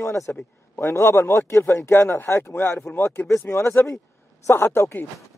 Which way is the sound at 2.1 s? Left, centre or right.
Left.